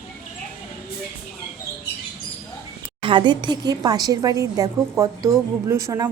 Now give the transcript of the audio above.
ছাদের থেকে পাশের বাড়ির দেখো কত গুবলু সোনা।